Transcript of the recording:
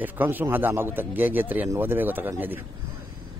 އެފްކޮންސުން ހަދާ މަގުތައް ގޭގޭ ތެރެއަށް ނުވަދެވޭ ގޮތަކަށް ހެދިފަ.